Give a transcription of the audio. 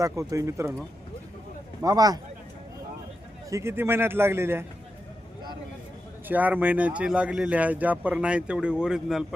दाखवतोय मित्रांनो. मामा, ही किती महिन्यात लागलेली आहे? 4 महिन्याची लागलेली आहे. जापर नाही तेवढी ओरिजिनल पण.